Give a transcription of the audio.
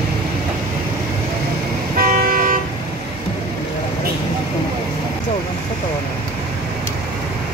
(no speech)